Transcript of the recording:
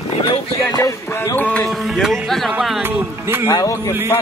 Nyeupe. Nyeupe. Nyeupe. Sasa nakuwa na nyuma. Ah, okay.